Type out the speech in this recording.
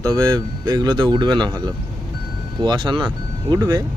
তবে এগুলোতে উঠবে না ভালো, কুয়াশা না, উঠবে।